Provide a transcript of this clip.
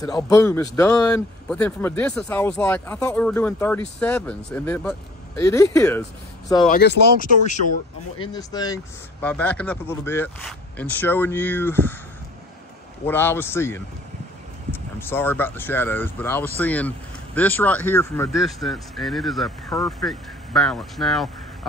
Said, oh, boom, it's done. But then from a distance, I was like, I thought we were doing 37s, and then, but it is. So I guess long story short, I'm gonna end this thing by backing up a little bit and showing you what I was seeing. I'm sorry about the shadows, but I was seeing this right here from a distance, and it is a perfect balance. Now,